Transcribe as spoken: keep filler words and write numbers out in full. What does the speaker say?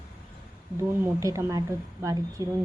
दोन मोठे टमॅटो बारीक चिरून.